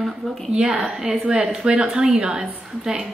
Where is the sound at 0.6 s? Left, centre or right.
Right.